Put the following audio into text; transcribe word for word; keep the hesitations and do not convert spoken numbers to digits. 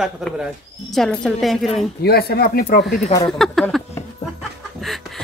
चलो चलते हैं फिर वहीं। U S A में अपनी प्रॉपर्टी दिखा रहा हूँ। चलो।